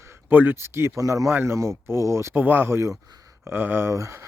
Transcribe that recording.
По-людськи, по-нормальному, з повагою.